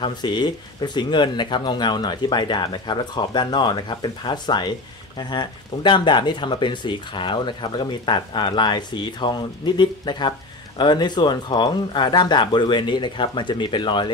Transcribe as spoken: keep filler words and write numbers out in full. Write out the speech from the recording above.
ทำสีเป็นสีเงินนะครับเงาๆหน่อยที่ใบดาบนะครับและขอบด้านนอกนะครับเป็น part ใสนะฮะตรงด้ามดาบนี่ทำมาเป็นสีขาวนะครับแล้วก็มีตัดลายสีทองนิดๆนะครับในส่วนของด้ามดาบบริเวณนี้นะครับมันจะมีเป็นรอย